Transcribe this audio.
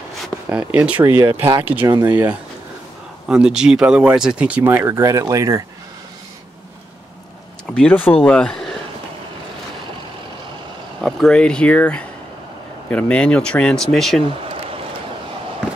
Entry package on the Jeep. Otherwise, I think you might regret it later. Beautiful upgrade here. Got a manual transmission.